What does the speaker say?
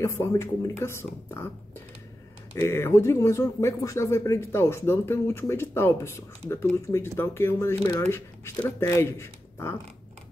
Forma de comunicação, tá? Rodrigo, mas como é que eu vou estudar para edital? Estudando pelo último edital, pessoal. Estudar pelo último edital, que é uma das melhores estratégias, tá?